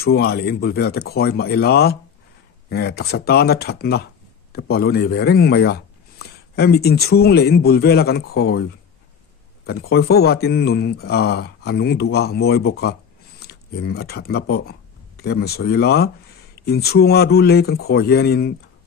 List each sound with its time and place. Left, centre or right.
0.0 s speech: left
9.7 s speech: left